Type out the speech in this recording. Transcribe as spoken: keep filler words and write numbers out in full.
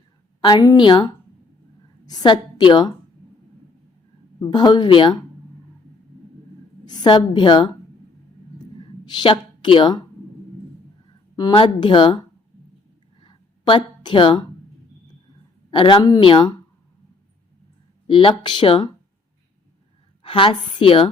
अन्य, सत्य, भव्य, सभ्य, शक्य, मध्य, पथ्य, रम्य, लक्ष, हास्य.